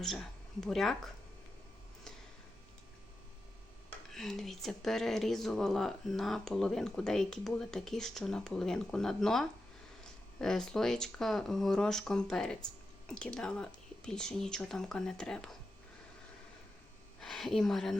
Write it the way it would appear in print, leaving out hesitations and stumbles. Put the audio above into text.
Вже буряк. Дивіться, перерізувала на половинку. Деякі були такі, що на половинку на дно. Слоєчка горошком перець кидала, і більше нічого там не треба. І маринад.